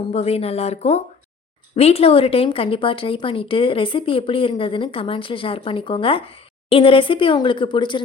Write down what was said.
ரொம்பவே நல்லாயிருக்கும். வீட்டில் ஒரு டைம் கண்டிப்பாக ட்ரை பண்ணிவிட்டு ரெசிபி எப்படி இருந்ததுன்னு கமெண்ட்ஸில் ஷேர் பண்ணிக்கோங்க. இந்த ரெசிபி உங்களுக்கு பிடிச்சிருந்தா.